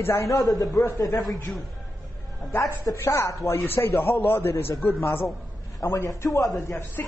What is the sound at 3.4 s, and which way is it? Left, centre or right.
A man's voice, left.